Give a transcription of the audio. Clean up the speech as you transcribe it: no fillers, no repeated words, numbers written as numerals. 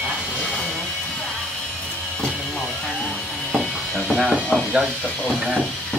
ណាអត់ប្រយោជន៍ទឹកបងណា។